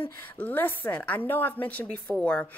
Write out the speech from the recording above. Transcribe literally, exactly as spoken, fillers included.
Listen, I know I've mentioned before.